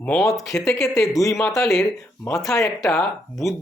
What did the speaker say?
মদ খেতে খেতে দুই মাতালের মাথায় একটা বুদ্ধি।